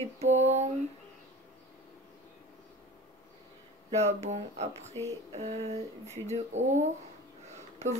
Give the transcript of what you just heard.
Les ponts. Là, bon, après, vue de haut, on peut